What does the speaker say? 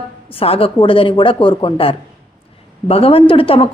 సాగకూడదని కూడా కోరుకుంటారు. భగవంతుడు తమ